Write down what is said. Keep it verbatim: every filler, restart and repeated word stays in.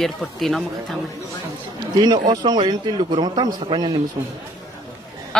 Erpor tin omo khe thangnai. Tini o songbai tei lukurokno tamo saklainani muchung.